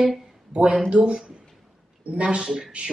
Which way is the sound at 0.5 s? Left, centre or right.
Right.